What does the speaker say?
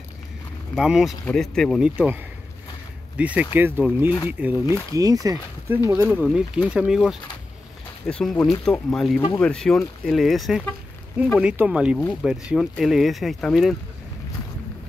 Vamos por este bonito. Dice que es 2015. Este es modelo 2015, amigos. Es un bonito Malibu versión LS. Un bonito Malibu versión LS. Ahí está, miren.